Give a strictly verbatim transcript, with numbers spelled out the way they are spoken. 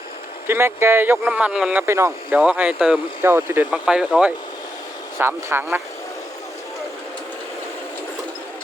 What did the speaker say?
พี่แม็กแกยกน้ำมันก่อนครับพี่น้อง เดี๋ยวให้เติมเจ้าทีเด็ดบังไฟร้อย สามถังนะ